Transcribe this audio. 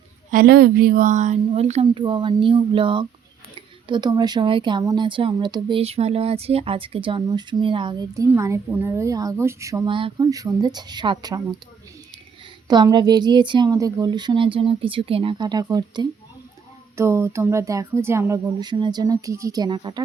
Hello everyone, welcome to our new blog. তো তোমরা সবাই কেমন আছো? আমরা তো বেশ ভালো আছি। আজকে জন্মাষ্টমীর আগের দিন, মানে 15ই আগস্ট, সময় এখন সন্ধ্যে 7টা মতো। তো আমরা বেরিয়েছি আমাদের গোলু সোনার জন্য কিছু কেনাকাটা করতে। তো তোমরা দেখো যে আমরা গোলু সোনার জন্য কী কী কেনাকাটা।